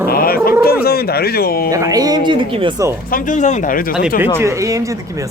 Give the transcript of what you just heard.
아, 3.3은 다르죠. 약간 AMG 느낌이었어. 3.3은 다르죠. 아니, 벤츠 AMG 느낌이었어.